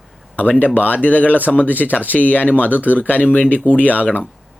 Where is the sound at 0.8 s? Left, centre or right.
Left.